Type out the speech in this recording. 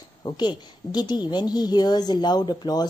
Okay, giddy when he hears a loud applause.